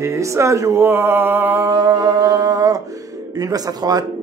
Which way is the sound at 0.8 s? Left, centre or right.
Right.